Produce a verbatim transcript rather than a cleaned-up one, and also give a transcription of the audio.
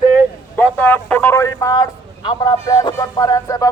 গত পনেরোই মার্চ আমরা প্রেস কনফারেন্স এবং।